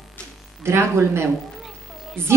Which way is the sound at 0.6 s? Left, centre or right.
Right.